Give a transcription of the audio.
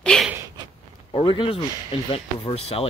Or we can just invent reverse selling.